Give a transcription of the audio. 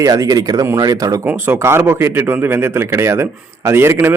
அதிகரிக்கிறத முன்னாடியே தடுக்கும். So carbohydrate வந்து வெந்தயத்தில் கிடையாது. அது ஏற்கனவே.